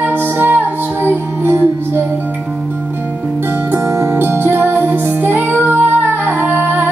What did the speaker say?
Such sweet music. Just stay.